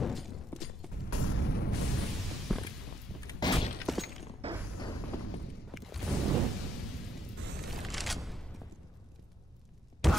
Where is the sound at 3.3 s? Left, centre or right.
Centre.